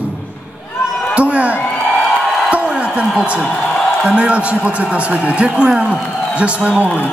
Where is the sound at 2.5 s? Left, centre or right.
Centre.